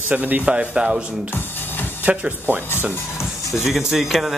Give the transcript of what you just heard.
75,000 Tetris points. And as you can see, Kennan